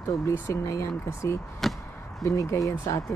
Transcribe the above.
Ito, blessing na yan kasi binigay yan sa atin.